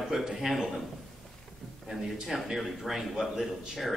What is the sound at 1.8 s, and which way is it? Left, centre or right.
A man's voice, centre.